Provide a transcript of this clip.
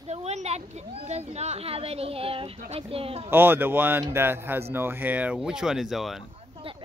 The one that does not have any hair, right there. Oh, the one that has no hair. Which one is the one?